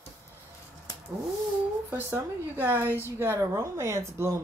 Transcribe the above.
Ooh, for some of you guys, you got a romance blooming.